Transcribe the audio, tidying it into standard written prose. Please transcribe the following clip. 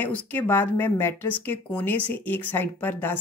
उसके बाद मैं मैट्रेस के कोने से एक साइड पर 10